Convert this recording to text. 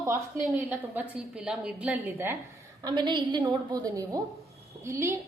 ಕಾಸ್ಟ್ಲಿನೂ ಇಲ್ಲ, ತುಂಬ ಚೀಪ್ ಇಲ್ಲ, ಮಿಡ್ಲಲ್ಲಿದೆ. ಆಮೇಲೆ ಇಲ್ಲಿ ನೋಡ್ಬೋದು ನೀವು, ಇಲ್ಲಿ.